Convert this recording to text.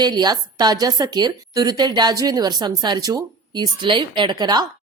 Elias, Thaja Zakir, Thuruthel Raju എന്നിവർ സംസാരിച്ചു. East live, Edakkara.